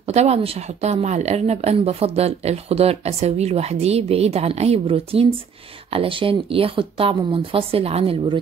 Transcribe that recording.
وطبعا مش هحطها مع الأرنب، أنا بفضل الخضار اسويه لوحديه بعيد عن اي proteins علشان ياخد طعم منفصل عن.